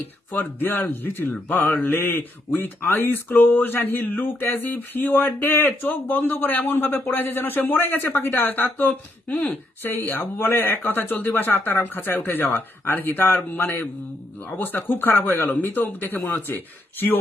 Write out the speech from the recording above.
For there little bird lay with eyes closed and he looked as if he were dead. চোখ বন্ধ করে এমন ভাবে পড়ে আছে যেন সে মরে গেছে পাখিটা। তার তো সেই বলে এক কথা চলতি ভাষা, আত্মারাম খাঁচায় উঠে যাওয়া আর কি, তার মানে অবস্থা খুব খারাপ হয়ে গেল, মৃত দেখে মনে হচ্ছে। She